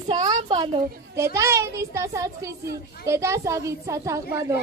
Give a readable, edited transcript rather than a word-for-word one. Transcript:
საამბანო, დედა ენის დასაწყისი, დედასავით სათაყვანო.